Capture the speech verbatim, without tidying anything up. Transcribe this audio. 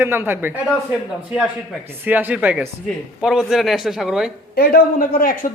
Same দাম থাকবে। এটাও সেম দাম, ছিয়াশির প্যাকেজ। ছিয়াশির প্যাকেজ। জি। পরবর্তী যেটা নিয়ে আসছেন সাগর ভাই? এটাও মনে করো একশো।